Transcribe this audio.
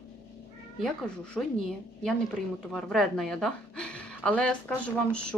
Я кажу, що ні, я не прийму товар. Вредна я, да? Але скажу вам, що.